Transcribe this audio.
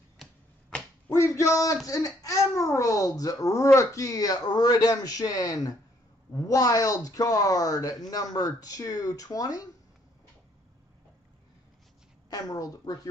We've got an Emerald Rookie Redemption wild card number 220. Emerald Rookie